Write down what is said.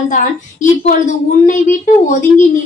தான் இப்பொழுது உன்னை விட்டு ஒதுங்கி.